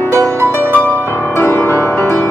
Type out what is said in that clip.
(no speech)